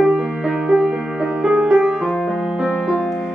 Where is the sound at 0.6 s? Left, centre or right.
Centre.